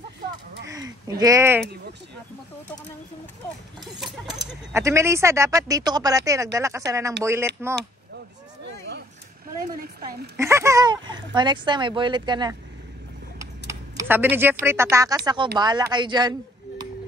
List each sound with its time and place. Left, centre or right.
1.0 s speech: centre
3.8 s speech: centre
4.8 s speech: centre
9.7 s a woman's voice: right
10.3 s speech: centre